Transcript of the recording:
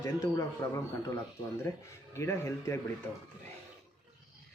ಜಂತು ಹುಳ problem control ಆಗ್ತು ಅಂದರೆ ಗಿಡ ಹೆಲ್ತಿಯಾಗಿ ಬೆಳೀತಾ ಹೋಗ್ತದೆ.